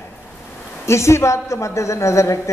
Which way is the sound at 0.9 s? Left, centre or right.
Left.